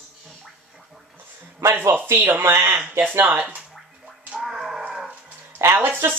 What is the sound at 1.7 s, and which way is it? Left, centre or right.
Speech, right.